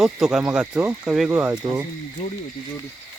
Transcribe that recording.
तोच तो काय मगाचो का वेगळो आहे तो? जोडी होती, जोडी.